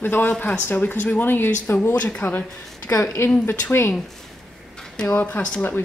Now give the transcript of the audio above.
with oil pastel because we want to use the watercolor to go in between the oil pastel that we've